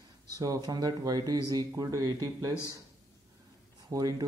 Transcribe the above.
So from that y2 is equal to 80 plus 4 into